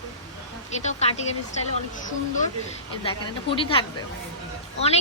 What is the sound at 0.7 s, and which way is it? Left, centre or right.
Speech, centre.